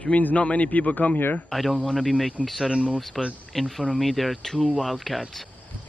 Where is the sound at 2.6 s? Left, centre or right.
Right.